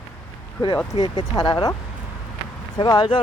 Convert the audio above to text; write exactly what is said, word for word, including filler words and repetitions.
그래, 어떻게 이렇게 잘 알아? 제가 알잖아.